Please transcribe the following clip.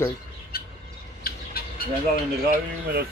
We zijn wel in de ruiming, maar dat